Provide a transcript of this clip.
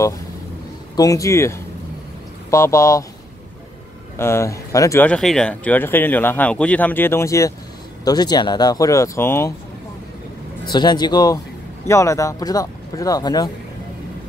工具、包包，反正主要是黑人，主要是黑人流浪汉。我估计他们这些东西都是捡来的，或者从慈善机构要来的，不知道，不知道，反正。